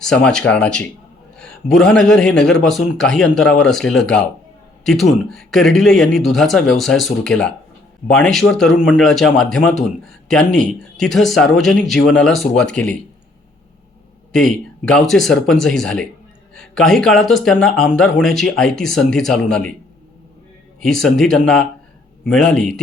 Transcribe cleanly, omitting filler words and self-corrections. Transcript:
समाजकारणाची. बुऱ्हाणनगर हे नगरपासून काही अंतरावर असलेलं गाव. तिथून कर्डिले यांनी दुधाचा व्यवसाय सुरू केला. बाणेश्वर तरुण मंडळाच्या माध्यमातून त्यांनी तिथं सार्वजनिक जीवनाला सुरुवात केली. ते गावचे सरपंचही झाले. काही काळातच त्यांना आमदार होण्याची आयती संधी चालून आली. ही संधी त्यांना मिळाली.